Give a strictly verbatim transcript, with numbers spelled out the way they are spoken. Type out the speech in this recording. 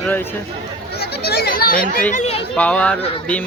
রয়েছে এন্ট্রি পাওয়ার বিম।